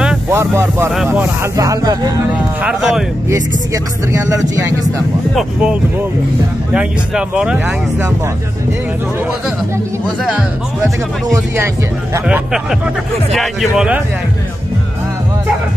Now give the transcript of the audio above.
Bor, bor, bor. Ha, bor, albatta. Har doim. Eskisiga qistirganlar uchun yangisidan bor. Bo'ldi, bo'ldi. Yangisidan bor. Yangisidan bor. Eng zo'ri o'zi Shuhrat aka, buni o'zi yangi. Yangi bola.